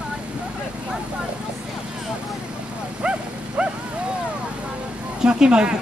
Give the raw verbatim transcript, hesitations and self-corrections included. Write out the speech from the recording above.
Chuck him over.